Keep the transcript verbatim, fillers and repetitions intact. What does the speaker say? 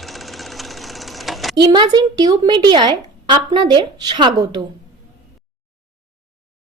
Imagine tube মিডিয়ায় আপনাদের স্বাগত।